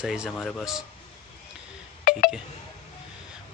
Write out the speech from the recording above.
Size है हमारे पास, ठीक है।